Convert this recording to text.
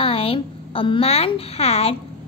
Time a man had